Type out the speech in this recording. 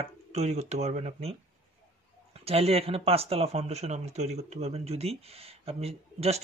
তৈরি করতে পারবেন। আপনি চাইলে এখানে পাঁচতলা ফাউন্ডেশন আপনি তৈরি করতে পারবেন, যদি আপনি জাস্ট।